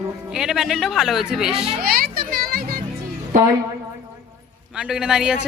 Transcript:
এখানে প্যান্ডেলটাও ভালো হয়েছে বেশ। তাই মান্টু এখানে দাঁড়িয়ে আছে।